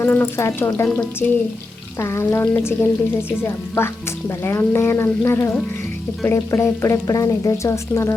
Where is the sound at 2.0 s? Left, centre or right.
Left.